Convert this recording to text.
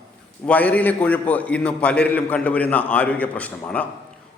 വയറിലെ കൊഴുപ്പ് ഇന്ന് പലരിലും കണ്ടുവരുന്ന ആരോഗ്യ പ്രശ്നമാണ്.